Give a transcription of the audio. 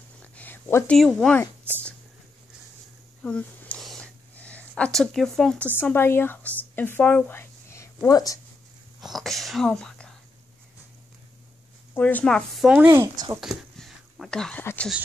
What do you want? I took your phone to somebody else and far away. What? Okay. Oh my god. Where's my phone at? Okay. Oh my god, I just.